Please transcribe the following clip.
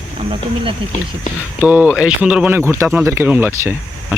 আমরা কুমিল্লা থেকে এসেছি। তো এই সুন্দরবনে ঘুরতে আপনাদের কীরকম লাগছে?